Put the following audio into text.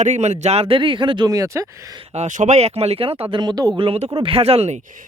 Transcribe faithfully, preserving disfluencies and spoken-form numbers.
মানে যাদেরই এখানে জমি আছে সবাই এক মালিকানা, তাদের মধ্যে ওগুলোর মধ্যে কোনো ভেজাল নেই।